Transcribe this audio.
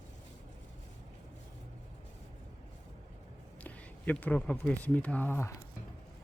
옆으로 가보겠습니다.